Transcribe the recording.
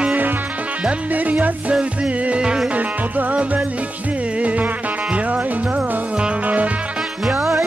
Ben bir yar sevdim, o da melikli yaylalar.